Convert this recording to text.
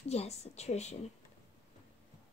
Yes, attrition.